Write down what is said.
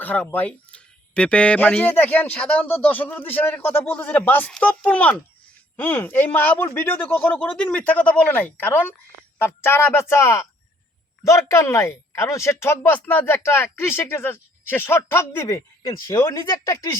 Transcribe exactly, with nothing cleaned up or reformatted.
খারাপ ভাই। এই পেঁপে মানে যে দেখেন, সাধারণত দর্শকের উদ্দেশ্যে আমি একটা কথা বলতেছি, এটা বাস্তব প্রমাণ। হুম, এই মাহাবুল ভিডিওতে কখনো কোনোদিন মিথ্যা কথা বলে নাই, কারণ তার চারা বেচা দরকার নাই, কারণ সে ঠকবাস না যে একটা কৃষক, সে সব ঠক দিবে, কিন্তু সেও নিজে একটা কৃষি।